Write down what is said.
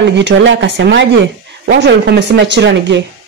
Alijitolea akasemaje? Watu walikuwa wamesema Chira ni gay.